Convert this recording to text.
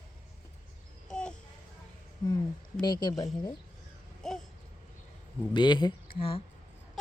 બે કેબલ હે. બે હે? હા.